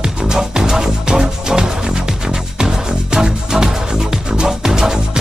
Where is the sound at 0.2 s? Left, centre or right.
Centre.